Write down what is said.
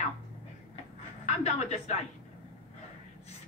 I'm done with this night.